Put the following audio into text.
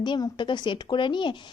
দিয়ে মুখটাকে সেট করে নিয়ে।